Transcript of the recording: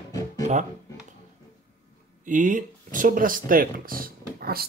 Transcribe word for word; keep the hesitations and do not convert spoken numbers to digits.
tá? E sobre as teclas, as